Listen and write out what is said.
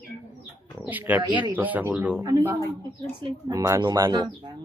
Scarf dito sa hulo. Mano-mano.